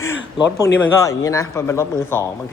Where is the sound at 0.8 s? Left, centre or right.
Centre.